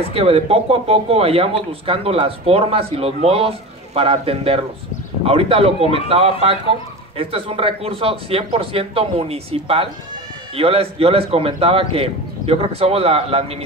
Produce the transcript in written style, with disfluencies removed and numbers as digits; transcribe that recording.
Es que de poco a poco vayamos buscando las formas y los modos para atenderlos. Ahorita lo comentaba Paco, esto es un recurso 100% municipal y yo les comentaba que yo creo que somos la administración.